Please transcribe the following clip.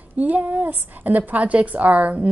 Yes! And the projects are